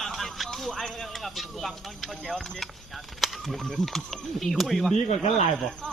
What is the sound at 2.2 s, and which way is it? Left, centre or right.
Speech, centre.